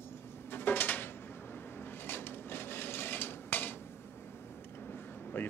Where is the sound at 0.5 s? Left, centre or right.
Left.